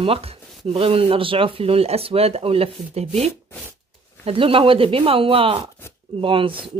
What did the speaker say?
نبغيو نرجعوه في اللون الأسود اولا في الذهبي. هاد اللون ما هو ذهبي ما هو برونز.